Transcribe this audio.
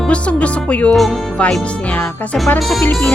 Gustong gusto ko yung vibes niya kasi parang sa Pilipinas.